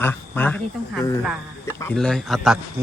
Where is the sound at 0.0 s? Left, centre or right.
Centre.